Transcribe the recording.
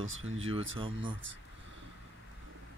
Spędziły całą noc.